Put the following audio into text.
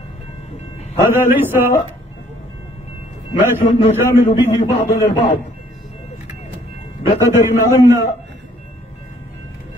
هذا ليس ما نجامل به بعضنا البعض، بقدر ما أن.